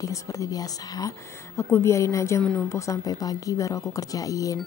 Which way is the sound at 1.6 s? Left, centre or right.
Left.